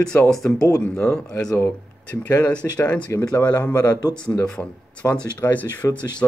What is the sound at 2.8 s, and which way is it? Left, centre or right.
Speech, centre.